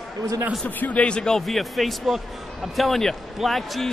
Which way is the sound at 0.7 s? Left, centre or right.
Left.